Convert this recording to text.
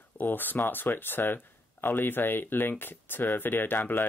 or SmartSwitch. So I'll leave a link to a video down below.